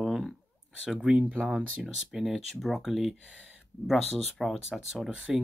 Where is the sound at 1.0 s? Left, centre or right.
Right; by 4.6 s centre.